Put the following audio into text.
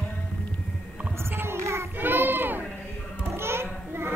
So you have to do it. Okay?